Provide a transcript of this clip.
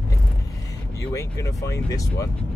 You ain't gonna find this one.